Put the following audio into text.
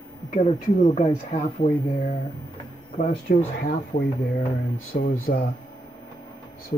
We've got our two little guys halfway there. Glass Joe's halfway there, and so is